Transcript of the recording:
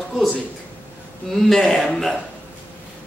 Vonatkozik? Nem.